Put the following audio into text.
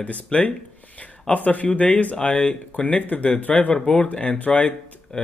Display. After a few days, I connected the driver board and tried.